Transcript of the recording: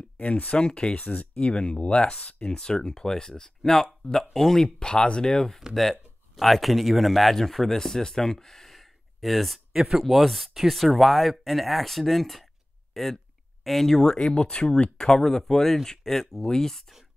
In some cases, even less in certain places. Now, the only positive that I can even imagine for this system is if it was to survive an accident, and you were able to recover the footage, at least.